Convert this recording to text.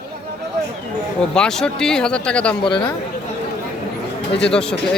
ও 62,000 টাকা দাম বলে না? এই যে দর্শক।